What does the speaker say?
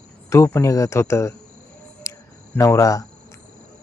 तूप निघत होतं. नवरा.